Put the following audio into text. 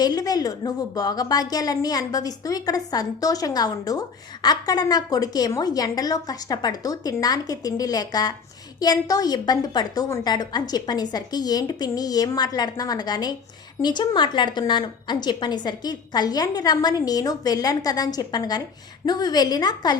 వెళ్ళు వెళ్ళు, నువ్వు భోగభాగ్యాలన్నీ అనుభవిస్తూ ఇక్కడ సంతోషంగా ఉండు. అక్కడ నా కొడుకేమో ఎండలో కష్టపడుతూ తినడానికి తిండి లేక ఎంతో ఇబ్బంది పడుతూ ఉంటాడు అని చెప్పనేసరికి, ఏంటి పిన్ని ఏం మాట్లాడుతున్నావు అనగానే, నిజం మాట్లాడుతున్నాను అని చెప్పనేసరికి, కళ్యాణ్ని రమ్మని నేను వెళ్ళాను కదా అని చెప్పాను, కానీ నువ్వు వెళ్ళినా